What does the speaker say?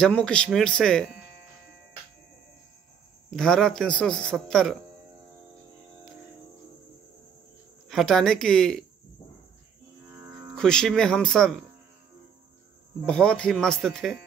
जम्मू कश्मीर से धारा 370 हटाने की खुशी में हम सब बहुत ही मस्त थे।